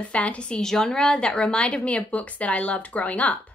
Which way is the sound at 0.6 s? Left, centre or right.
Centre.